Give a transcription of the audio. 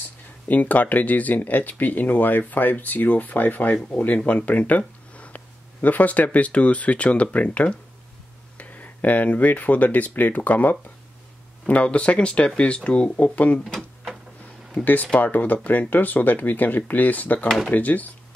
Ink cartridges in HP Envy 5055 all-in-one printer. The first step is to switch on the printer and wait for the display to come up. Now the second step is to open this part of the printer so that we can replace the cartridges.